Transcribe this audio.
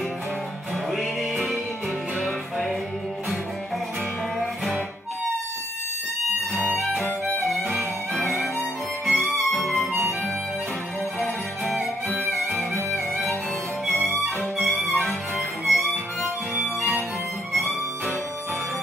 Really need your face.